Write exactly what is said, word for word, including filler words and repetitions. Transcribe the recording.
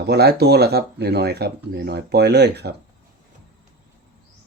บ่หลายตัวละครับหน่อยๆครับหน่อยๆปล่อยเลยครับ